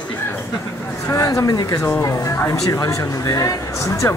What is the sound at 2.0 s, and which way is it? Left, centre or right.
Speech, left.